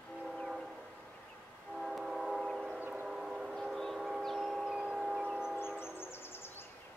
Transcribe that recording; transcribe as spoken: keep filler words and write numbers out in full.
(no speech)